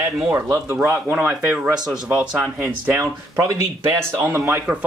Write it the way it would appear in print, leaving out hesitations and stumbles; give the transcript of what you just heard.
Add more. Love The Rock. One of my favorite wrestlers of all time, hands down. Probably the best on the microphone.